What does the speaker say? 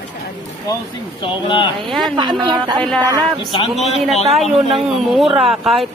Ayan, mga kailalabs, bumili na tayo ng mura kahit.